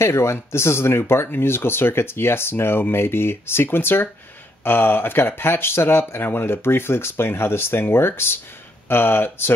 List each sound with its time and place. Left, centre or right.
0.0 s speech: left
8.8 s speech: left